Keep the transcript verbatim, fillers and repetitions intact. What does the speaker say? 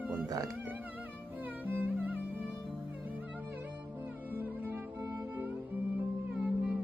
ಒಂದಾಗಿದೆ.